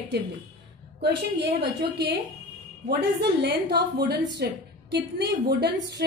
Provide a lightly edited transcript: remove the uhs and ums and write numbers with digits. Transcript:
Question ये है बच्चों के what is the length of wooden strip, कितनी वुडन स्ट्रिप।